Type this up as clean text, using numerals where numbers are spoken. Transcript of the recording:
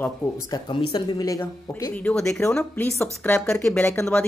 तो आपको उसका कमीशन भी मिलेगा। ओके, वीडियो को देख रहे हो ना, प्लीज सब्सक्राइब करके बेल आइकन दबा।